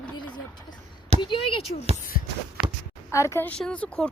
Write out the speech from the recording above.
Yapacağız. Videoya geçiyoruz. Arkadaşlarınızı kork.